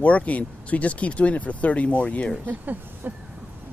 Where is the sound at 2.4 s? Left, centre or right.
Right.